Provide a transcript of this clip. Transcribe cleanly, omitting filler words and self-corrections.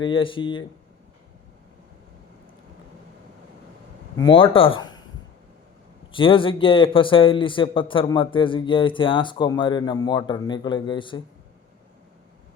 રહ્યા છીએ. મોટર જે જગ્યાએ ફસાયેલી છે પથ્થરમાં, તે જગ્યાએથી આંચકો મારીને મોટર નીકળી ગઈ છે.